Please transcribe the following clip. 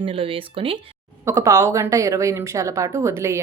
గిన్నెలో వేసుకొని ఒక పావు గంట 20 నిమిషాల పాటు వదిలేయాలి.